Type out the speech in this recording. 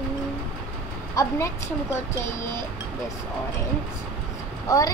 अब नेक्स्ट हमको चाहिए this orange.